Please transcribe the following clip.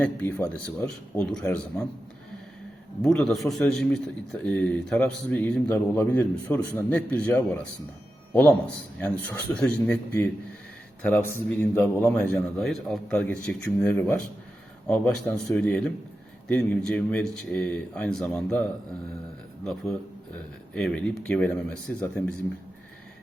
Net bir ifadesi var. Olur her zaman. Burada da sosyoloji bir tarafsız bir ilim dalı olabilir mi sorusuna net bir cevap var aslında. Olamaz. Yani sosyoloji net bir tarafsız bir ilim dalı olamayacağına dair altlar geçecek cümleleri var. Ama baştan söyleyelim. Dediğim gibi Cemil Meriç aynı zamanda lafı eveleyip gevelememesi zaten bizim.